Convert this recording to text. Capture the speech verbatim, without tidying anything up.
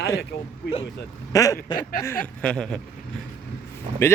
ไอ้โจคุยมือสัตว์ เดี๋ยว